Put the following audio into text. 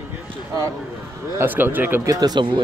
Let's go, Jacob. Get this over with.